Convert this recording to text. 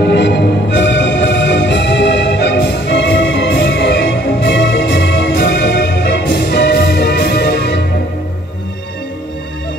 (no speech)